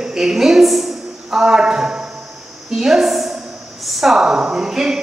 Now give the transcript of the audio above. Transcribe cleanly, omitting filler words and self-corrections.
8 means 8, years साल, यानी कि।